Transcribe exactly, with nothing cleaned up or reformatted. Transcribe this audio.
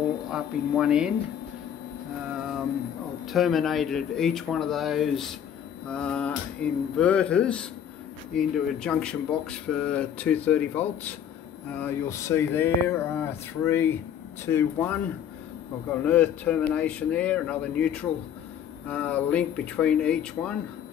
Up in one end. Um, I've terminated each one of those uh, inverters into a junction box for two thirty volts. Uh, you'll see there are three, two, one. I've got an earth termination there, another neutral uh, link between each one.